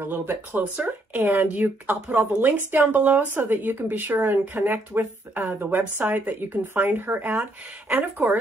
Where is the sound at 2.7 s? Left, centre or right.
Right.